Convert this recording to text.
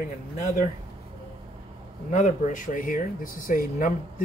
Another brush right here. This is a number.